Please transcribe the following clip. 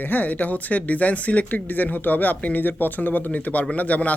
হ্যাঁ, এটা হচ্ছে design, selected design হতে হবে, আপনি নিজের পছন্দ মতো নিতে পারবেন না। যেমন।